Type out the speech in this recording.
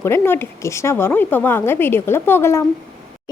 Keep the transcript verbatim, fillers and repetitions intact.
கூட நோட்டிஃபிகேஷனாக வரும். இப்போ வாங்க வீடியோக்குள்ளே போகலாம்.